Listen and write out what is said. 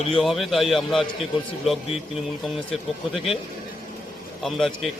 দলীয়ভাবে তাই আমরা আজকে গলসি ব্লক 2 তৃণমূল কংগ্রেসের পক্ষ থেকে আমরা আজকে।